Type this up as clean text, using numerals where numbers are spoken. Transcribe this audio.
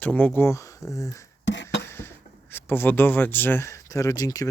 To mogło spowodować, że te rodzinki